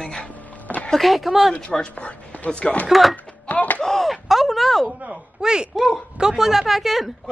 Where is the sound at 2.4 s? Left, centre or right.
Left.